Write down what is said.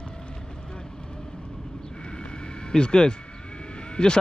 He's good. You just